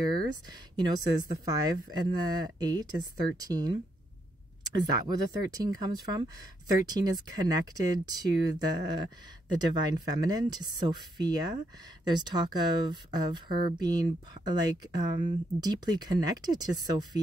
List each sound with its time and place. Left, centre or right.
0.0 s speech: centre
5.0 s speech: centre